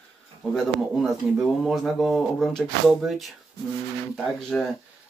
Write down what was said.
Bo wiadomo, u nas nie było można go obrączek zdobyć. Także.